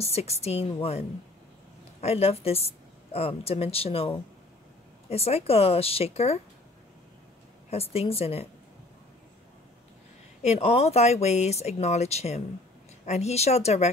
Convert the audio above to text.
16:1. I love this dimensional. It's like a shaker. Has things in it. In all thy ways acknowledge him, and he shall direct.